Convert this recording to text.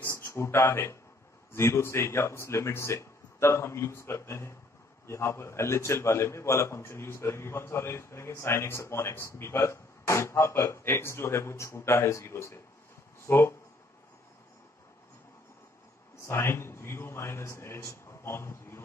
छोटा है जीरो से या उस लिमिट से, तब हम यूज करते हैं यहाँ पर LHL वाले में वाला फंक्शन यूज करेंगे। कौन सा वाला यूज करेंगे? Sin x upon x, because यहाँ पर x जो है वो छोटा है जीरो से। So sin 0 minus h upon 0।